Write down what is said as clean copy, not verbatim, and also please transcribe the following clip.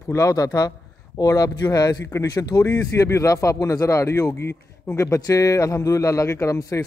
खुला होता था और अब जो है इसकी कंडीशन थोड़ी सी अभी रफ़ आपको नज़र आ रही होगी, क्योंकि बच्चे अल्हम्दुलिल्लाह अल्लाह के करम से।